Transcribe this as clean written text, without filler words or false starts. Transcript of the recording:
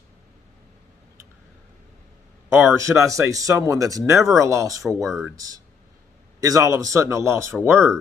Or should I say someone that's never a loss for words is all of a sudden a loss for words.